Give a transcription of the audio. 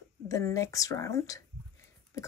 The next round.